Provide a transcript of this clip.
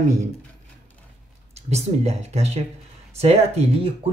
آمين. بسم الله الكاشف. سيأتي لي كل.